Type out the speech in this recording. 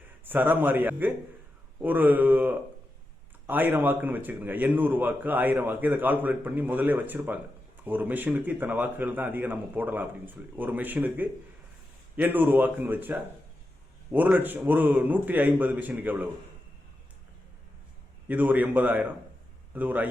சரமாரியாக ஒரு 1000 வாக்குன்னு வச்சுக்கோங்க, 800 வாக்கு, 1000 வாக்கு, இதை கால்குலேட் பண்ணி முதல்ல வச்சுருப்பாங்க. ஒரு மெஷினுக்கு இத்தனை வாக்குகள் தான் அதிகம் நம்ம போடலாம் அப்படின்னு சொல்லி. ஒரு மெஷினுக்கு 800 வாக்குன்னு வச்சா 1 லட்சம், ஒரு 150 மிஷினுக்கு எவ்வளவு? இது ஒரு 80,000, அது ஒரு.